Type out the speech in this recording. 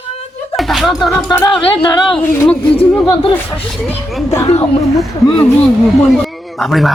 দাঁড়াও, দাঁড়াও, দাঁড়াও রে, দাঁড়াও। মোক দুজনের বন্ধ। দাঁড়াও। বাপরে বাপ।